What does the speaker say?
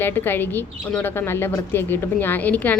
കഴുകി ഒന്നുകൂടെയൊക്കെ നല്ല വൃത്തിയാക്കി ഇട്ടു. അപ്പം എനിക്കാണെങ്കിൽ.